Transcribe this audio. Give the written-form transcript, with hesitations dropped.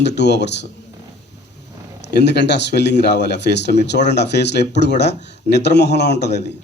2 hours. ఎందుకంటే ఆ swelling రావాలి ఆ ఫేస్లో. మీరు చూడండి, ఆ ఫేస్లో ఎప్పుడు కూడా నిద్రమొహంలా ఉంటుంది అది.